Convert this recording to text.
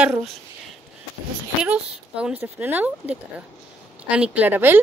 Carros. Pasajeros, vagones de frenado, de carga. Ani Clarabel.